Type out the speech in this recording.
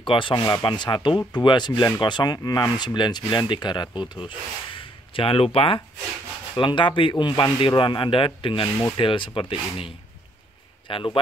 081 290 699 300. Jangan lupa lengkapi umpan tiruan Anda dengan model seperti ini. Jangan lupa.